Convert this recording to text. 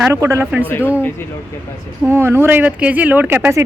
ಯಾರು ಕೊಡಲ್ಲ ಫ್ರೆಂಡ್ಸ್ ಇದು. KG load capacity. ಹ್ಞೂ, 150 KG load capacity.